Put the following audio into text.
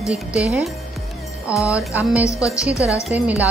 दिखते हैं। और अब मैं इसको अच्छी तरह से मिला।